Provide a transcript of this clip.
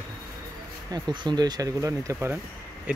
হ্যাঁ, খুব সুন্দর এই শাড়িগুলো নিতে পারেন।